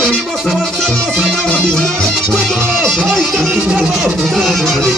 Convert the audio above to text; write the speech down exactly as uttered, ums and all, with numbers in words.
Seguimos avanzando, señoras y señores. ¡Fuego! Ahí está Ricardo.